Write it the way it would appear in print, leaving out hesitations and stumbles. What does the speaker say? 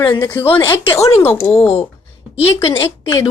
올렸는데 그거는 액괴 올린 거고 이 액괴는 액괴.